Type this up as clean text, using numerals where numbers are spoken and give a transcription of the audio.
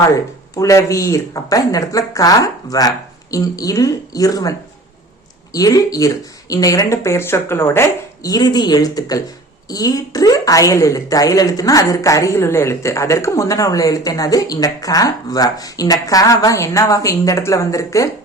புலவீர். அப்ப இந்த இடத்துல க வ இல் இர் இல் இர் இந்த இரண்டு பெயர் சொற்களோட இறுதி எழுத்துக்கள். ஈற்று அயல் எழுத்து. அயல் எழுத்துனா அதற்கு அருகில் உள்ள எழுத்து, அதற்கு முந்தின உள்ள எழுத்து என்னது? இந்த க வ. இந்த க வ என்னவாக இந்த இடத்துல வந்திருக்கு?